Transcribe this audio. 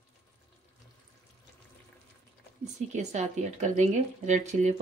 इसी के साथ ही ऐड कर देंगे रेड चिल्ली।